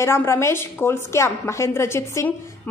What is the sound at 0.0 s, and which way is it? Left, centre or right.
A woman's voice, left.